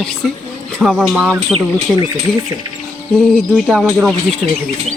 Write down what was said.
আসছি, তো আমার মা আমার ছোটো বোন খেয়ে নিচ্ছে, ঠিক আছে? এই দুইটা আমার জন্য অবশিষ্ট রেখে দিচ্ছে।